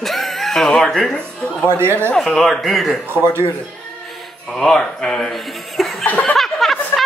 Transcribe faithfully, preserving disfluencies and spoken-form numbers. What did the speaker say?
Gewaardeerde? Gewaardeerde? Gewaardeerde. Gewaardeerde. Raar. Eh.